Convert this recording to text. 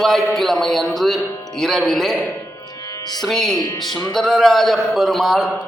செவ்வாய்க்கிழமை அன்று இரவிலே ஸ்ரீ சுந்தரராஜ பெருமாள்